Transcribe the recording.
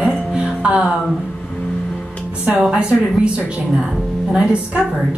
So I started researching that, and I discovered